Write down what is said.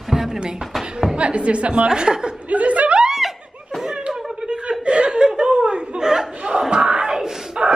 What happened to me? What? Is there something on me? Is there something on me? Oh my God.